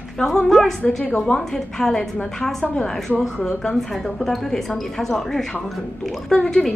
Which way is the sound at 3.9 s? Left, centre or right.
Centre.